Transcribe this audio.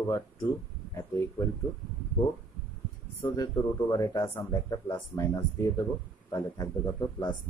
Over two এত equal to four. So যেহেতু root over এটা আছে, আমরা একটা প্লাস মাইনাস দিয়ে দেবো। তাহলে থাকবে কত? প্লাস।